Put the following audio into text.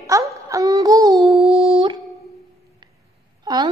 अंगूर।